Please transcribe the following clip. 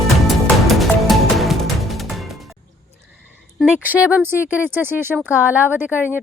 നിക്ഷേപം സ്വീകരിച്ച ശേഷം കാലാവധി കഴിഞ്ഞിട്ട്.